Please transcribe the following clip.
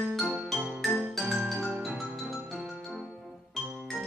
(no speech)